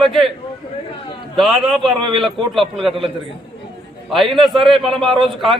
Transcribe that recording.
దాదాపు 60,000 కోట్ల అప్పులు కట్టడం జరిగింది. అయినా సరే మనం ఆ రోజు.